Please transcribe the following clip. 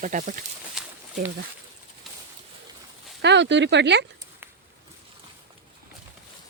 पटापट. ते बघा, का हो तुरी पडल्यात?